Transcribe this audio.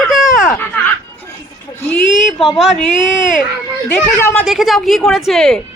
এটা কি বাবা রে, দেখে যাও মা, দেখে যাও কি করেছে।